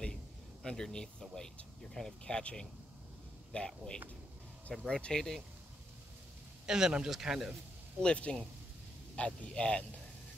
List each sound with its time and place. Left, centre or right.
0.0 s a sound: centre
2.0 s speech: centre
6.6 s a man's voice: centre
8.0 s a man's voice: centre